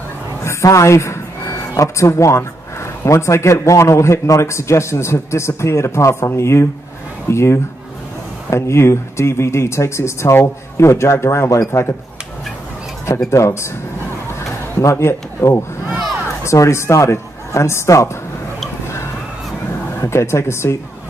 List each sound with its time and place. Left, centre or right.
0.4 s speech: left
13.3 s speech: left
14.8 s speech: left
20.0 s speech: left